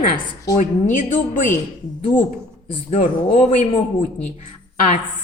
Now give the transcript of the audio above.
Нас одні дуби, дуб здоровий, могутній, а